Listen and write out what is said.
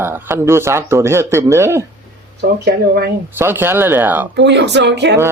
คันอยู่สามตัวนี่เฮ็ดตึมเด้ สองแขนเอาไว้ สองแขนเลยแหล้ว ปู่ยกสองแขน